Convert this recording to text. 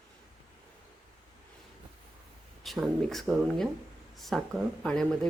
छान मिक्स करून घ्या. साखर पाण्यामध्ये.